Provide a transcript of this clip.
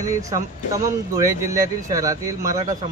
आणि तमाम धुळे जिल्ह्यातील शहरातील मराठा.